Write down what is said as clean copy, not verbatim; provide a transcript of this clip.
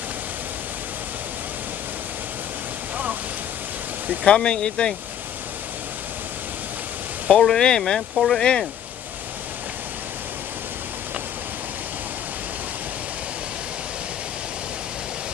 He coming, Ethan. Pull it in, man. Pull it in.